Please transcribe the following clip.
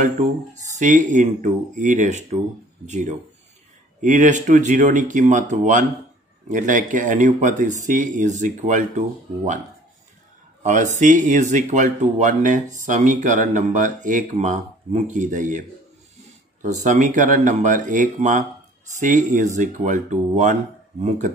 To c into e raise to zero. E raise to ઝીરોની કિંમત one, એટલે કે એની ઉપરથી c is equal to one. હવે C is equal to વનને સમીકરણ number એકમાં મૂકી દઈએ. તો સમીકરણ નંબર એકમાં c is equal to one મૂકતા.